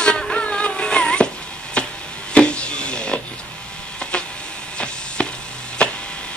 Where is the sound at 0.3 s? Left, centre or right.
Centre.